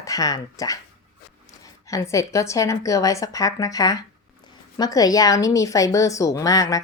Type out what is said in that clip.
ทานจ้ะ หั่นเสร็จก็แช่น้ำเกลือไว้สักพักนะคะ มะเขือยาวนี่มีไฟเบอร์สูงมากนะ